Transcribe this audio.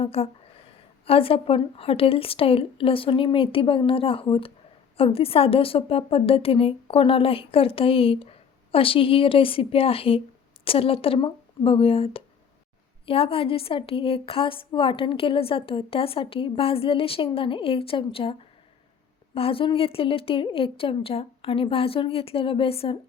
नका. आज आपण हॉटेल स्टाईल लसुणी मेथी बघणार आहोत. अगदी साध्या सोप्या पद्धतीने कोणालाही करता येईल अशी ही रेसिपी आहे. चला तर मग बघूयात. या भाजीसाठी एक खास वाटण केलं जातं. त्यासाठी भाजलेले शेंगदाणे 1 चमचा, भाजून घेतलेले तीळ 1 चमचा आणि भाजून घेतलेलं बेसन.